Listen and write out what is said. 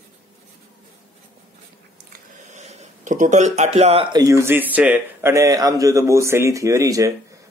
તો ટોટલ આટલા યુઝીસ છે અને આમ જોઈએ તો બહુ સહેલી થિયરી છે.